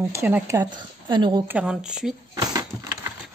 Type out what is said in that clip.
Donc il y en a 4, 1,48 €.